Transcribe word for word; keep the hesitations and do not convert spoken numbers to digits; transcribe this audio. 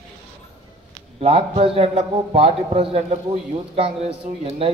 Black ప్రెసిడెంట్లకు, party ప్రెసిడెంట్లకు, youth Congress, NI.